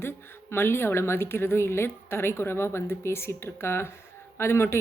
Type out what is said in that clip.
மல்லி அவளை மதிக்கிறதும் இல்லை, தரைக்குறைவாக வந்து பேசிகிட்ருக்கா. அது மட்டும்.